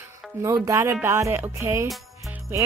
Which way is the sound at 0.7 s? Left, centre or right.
Right.